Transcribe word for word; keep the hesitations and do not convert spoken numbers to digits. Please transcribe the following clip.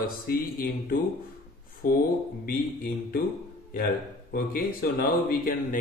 C into four B into L. Okay, so now we can